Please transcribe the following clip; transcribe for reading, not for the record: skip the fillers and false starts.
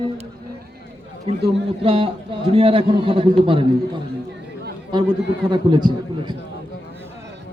কিন্তু মুত্রা জুনিয়র এখনো খাতা খুলতে পারেনি, পার্বতীপুর খাতা খুলেছে।